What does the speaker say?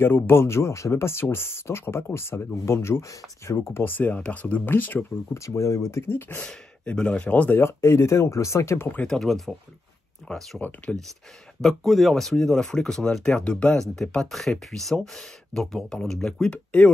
Banjo. Alors je sais même pas si on le... Non, je crois pas qu'on le savait. Donc Banjo, ce qui fait beaucoup penser à un perso de Bleach, tu vois, pour le coup, petit moyen mémotechnique. Et bonne référence d'ailleurs. Et il était donc le cinquième propriétaire du One for All. Voilà, sur toute la liste. Bakugo d'ailleurs va souligner dans la foulée que son alter de base n'était pas très puissant. Donc bon, en parlant du Black Whip, et au